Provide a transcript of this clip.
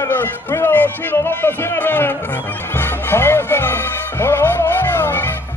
Cuidado, chino, no te cierres. Ahí está. Hola, hola, hola.